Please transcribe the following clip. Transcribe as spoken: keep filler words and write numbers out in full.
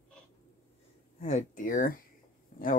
Oh dear. Oh.